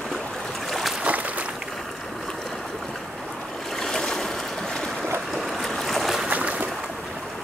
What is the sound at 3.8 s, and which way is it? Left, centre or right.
Boat, centre.